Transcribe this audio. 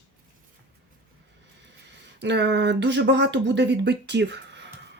Дуже багато буде відбиттів.